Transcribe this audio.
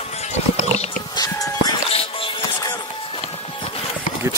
Get.